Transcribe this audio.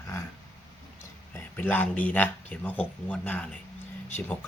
5เป็นลางดีนะ เขียนมา 6 งวดหน้าเลย 16